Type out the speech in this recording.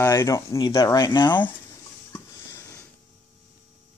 I don't need that right now.